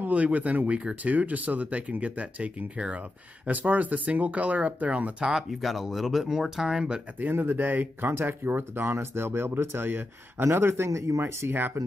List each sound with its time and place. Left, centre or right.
0.0 s speech: right
5.2 s speech: centre
7.2 s speech: right